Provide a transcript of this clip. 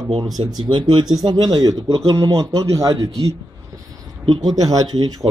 Bom no 158, vocês estão vendo aí, eu tô colocando um montão de rádio aqui. Tudo quanto é rádio que a gente coloca.